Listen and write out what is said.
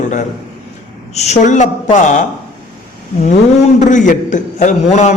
சொல்றாரு. சொல்லப்பா 3 8, அது மூணாம்.